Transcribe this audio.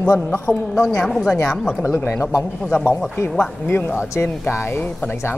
Vân, nó nhám không ra nhám, mà cái mặt lưng này nó bóng cũng không ra bóng. Và khi các bạn nghiêng ở trên cái phần ánh sáng.